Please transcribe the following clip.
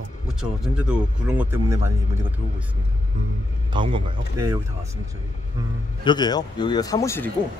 그렇죠. 현재도 그런 것 때문에 많이 문의가 들어오고 있습니다. 다 온 건가요? 네, 여기 다 왔습니다. 저희. 여기에요? 여기가 사무실이고.